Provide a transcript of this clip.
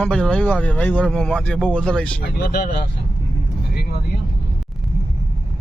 પછી રવિવારે, રવિવારમાં માથે બહુ વધારે છે. આજ વધારે હશે રવિવાર.